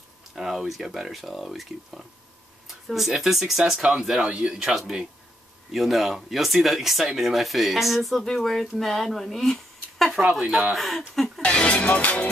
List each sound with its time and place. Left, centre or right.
0.4 s speech: centre
11.4 s music: left